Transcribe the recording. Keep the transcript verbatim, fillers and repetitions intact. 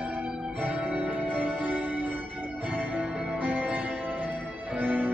(no speech)